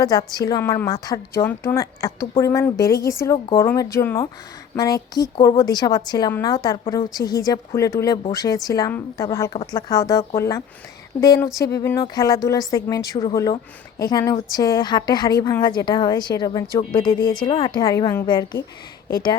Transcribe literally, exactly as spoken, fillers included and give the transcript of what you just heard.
যাচ্ছিল, আমার মাথার যন্ত্রণা এত পরিমাণ বেড়ে গেছিলো গরমের জন্য, মানে কি করব দিশা পাচ্ছিলাম না। তারপরে হচ্ছে হিজাব খুলে টুলে বসেছিলাম, তারপর হালকা পাতলা খাওয়া দাওয়া করলাম। দেন হচ্ছে বিভিন্ন খেলাধুলার সেগমেন্ট শুরু হলো। এখানে হচ্ছে হাটে হাড়ি ভাঙা যেটা হয় সেটা, মানে চোখ বেঁধে দিয়েছিল, হাটে হাড়ি ভাঙবে আর কি এটা।